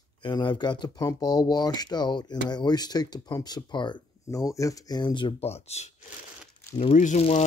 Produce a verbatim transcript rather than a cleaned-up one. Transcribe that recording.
And I've got the pump all washed out, and I always take the pumps apart. No ifs, ands, or buts. And the reason why